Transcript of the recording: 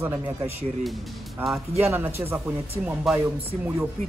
Na miaka 20. Kijana anacheza kwenye timu ambayo msimu uliopita.